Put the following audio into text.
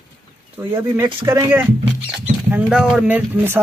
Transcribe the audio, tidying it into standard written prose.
तो ये अभी मिक्स करेंगे अंडा और मिर्च।